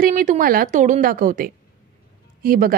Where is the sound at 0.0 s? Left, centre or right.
Right.